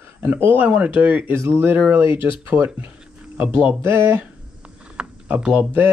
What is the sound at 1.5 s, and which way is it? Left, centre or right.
Speech, right.